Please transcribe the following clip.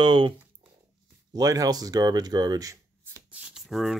So, Lighthouse is garbage, garbage. Rune.